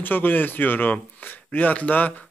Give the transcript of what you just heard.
Çok önemsiyorum. Riyad'la.